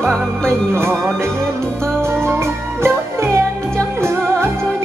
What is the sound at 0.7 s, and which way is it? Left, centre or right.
Music, right.